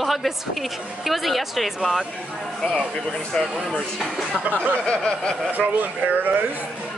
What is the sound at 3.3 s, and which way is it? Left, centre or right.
Speech, centre.